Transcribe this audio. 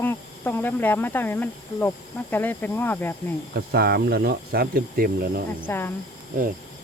ตรงแหลมๆมาตั้งนี้มันหลบมันก็เลยเป็นงอแบบนี้ ก็สามแล้วเนาะสามเต็มๆแล้วเนาะ อ่ะสาม เออ